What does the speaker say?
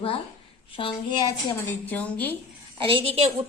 সঙ্গে আছে আমাদের জঙ্গি, আর এইদিকে।